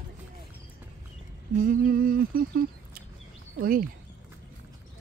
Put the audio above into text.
Uy.